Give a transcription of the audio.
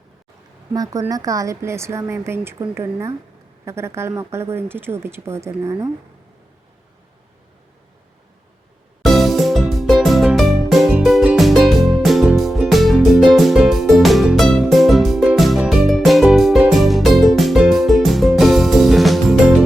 మాకున్న ఖాళీ ప్లేస్లో మేము పెంచుకుంటున్న రకరకాల మొక్కల గురించి చూపించబోతున్నాను.